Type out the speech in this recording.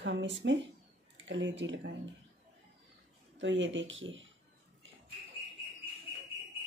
हम इसमें कलेजी लगाएंगे। तो ये देखिए।